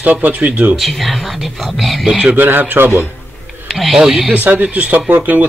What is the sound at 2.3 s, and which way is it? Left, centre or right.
Speech, right.